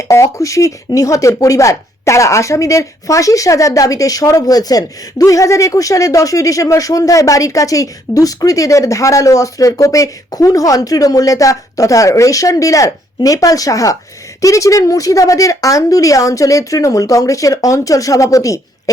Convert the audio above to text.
অখুশি নিহতের পরিবার। তারা আসামিদের ফাঁসির সাজার দাবিতে সরব হয়েছেন। 2021 সালের 10ই ডিসেম্বর সন্ধ্যায় বাড়ির কাছেই দুষ্কৃতীদের ধারালো অস্ত্রের কোপে খুন হন তৃণমূল নেতা তথা রেশন ডিলার নেপাল সাহা। তিনি ছিলেন মুর্শিদাবাদের আন্দুলিয়া অঞ্চলের তৃণমূল কংগ্রেসের অঞ্চল সভাপতি।